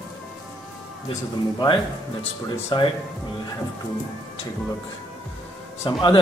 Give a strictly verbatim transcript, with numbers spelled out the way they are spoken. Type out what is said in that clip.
This is the mobile. Let's put it aside. We'll have to take a look some other.